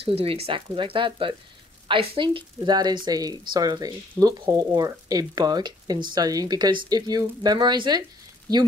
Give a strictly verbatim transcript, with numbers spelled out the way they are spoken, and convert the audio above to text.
Who do exactly like that, but I think that is a sort of a loophole or a bug in studying, because if you memorize it, you